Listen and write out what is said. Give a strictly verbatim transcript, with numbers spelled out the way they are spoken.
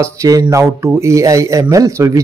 Changed now to A I M L. So we